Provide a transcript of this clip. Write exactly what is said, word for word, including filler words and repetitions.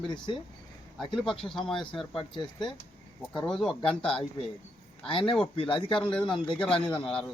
పిలిచి అఖిలపక్ష సమావేశం ఏర్పాటు చేస్తే ఒకరోజు ఒక గంట అయిపోయేది. ఆయనే ఒప్పిలు, అధికారం లేదు, నన్ను దగ్గర రానిదన్నారు ఆ రోజు.